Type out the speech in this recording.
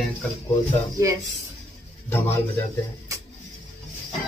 कल कौन सा यस धमाल मचाते हैं।